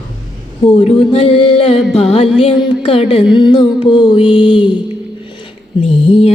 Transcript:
ഒരു നല്ല ബാല്യം കടന്നുപോയി. നീ.